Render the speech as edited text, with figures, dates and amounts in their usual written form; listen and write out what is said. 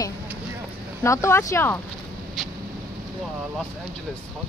Nó to chưa? Los Angeles.